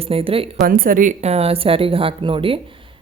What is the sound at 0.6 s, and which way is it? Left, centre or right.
A woman's voice, right.